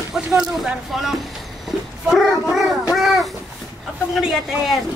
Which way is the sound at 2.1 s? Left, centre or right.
Centre.